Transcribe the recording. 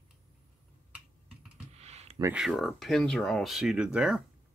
Make sure our pins are all seated there.